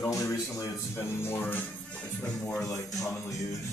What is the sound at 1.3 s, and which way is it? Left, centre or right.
Speech, left.